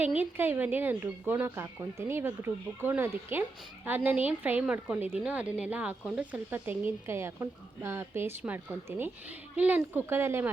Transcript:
ತೆಂಗಿನಕಾಯಿ ಬಂದು ನಾನು ರುಬ್ಕೊಳಕ್ಕೆ ಹಾಕ್ಕೊತೀನಿ. ಇವಾಗ ರುಬ್ಕೊಳೋದಕ್ಕೆ ಅದು ನಾನು ಏನು ಫ್ರೈ ಮಾಡ್ಕೊಂಡಿದ್ದೀನೋ ಅದನ್ನೆಲ್ಲ ಹಾಕ್ಕೊಂಡು ಸ್ವಲ್ಪ ತೆಂಗಿನಕಾಯಿ ಹಾಕ್ಕೊಂಡು ಪೇಸ್ಟ್ ಮಾಡ್ಕೊತೀನಿ. ಇಲ್ಲಿ ನಾನು ಕುಕ್ಕರಲ್ಲೇ.